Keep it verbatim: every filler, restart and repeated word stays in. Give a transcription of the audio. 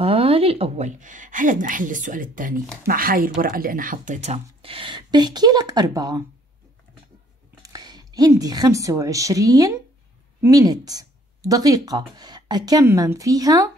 الأول. هلا بدنا أحل السؤال الثاني مع هاي الورقة اللي أنا حطيتها. بحكي لك أربعة، عندي خمسة وعشرين minute دقيقة أكمم فيها.